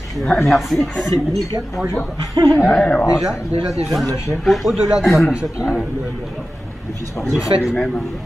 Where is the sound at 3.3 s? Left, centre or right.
Left.